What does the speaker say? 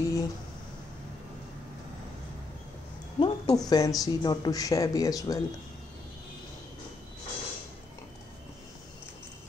Not too fancy, not too shabby as well.